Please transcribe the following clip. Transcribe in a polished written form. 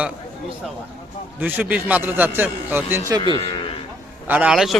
220 মাত্র যাচ্ছে। ও 320 আর 250।